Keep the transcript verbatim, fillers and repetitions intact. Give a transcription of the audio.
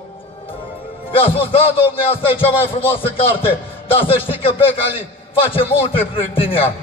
I-a spus, da, domne, asta e cea mai frumoasă carte, dar să știi că Becali face multe din ea.